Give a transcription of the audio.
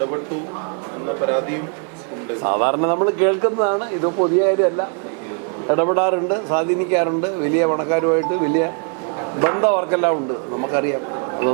ഇടപെട്ടു എന്ന പരാതിയും ഉണ്ട്. സാധാരണ നമ്മൾ കേൾക്കുന്നതാണ്, ഇത് പുതിയ കാര്യമല്ല. ഇടപെടാറുണ്ട്, സ്വാധീനിക്കാറുണ്ട്. വലിയ പണക്കാരുമായിട്ട് വലിയ ബന്ധം അവർക്കെല്ലാം ഉണ്ട്, നമുക്കറിയാം.